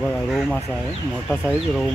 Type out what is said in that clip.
बघा, रोहू मासा आहे, मोठा साईज रोहू.